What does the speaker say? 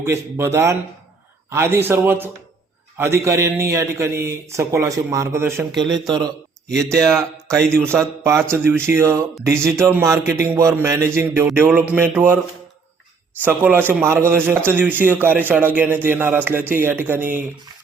योगेश बदान आदी सर्वच अधिकाऱ्यांनी या ठिकाणी सखोल असे मार्गदर्शन केले. तर येत्या काही दिवसात 5 दिवसीय डिजिटल मार्केटिंगवर, मॅनेजिंग डेव्हलपमेंटवर सखोल असे मार्गदर्शन, 5 दिवसीय कार्यशाळा घेण्यात येणार असल्याचे या ठिकाणी.